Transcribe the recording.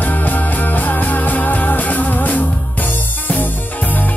(no speech)